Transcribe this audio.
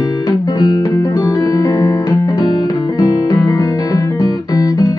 (no speech)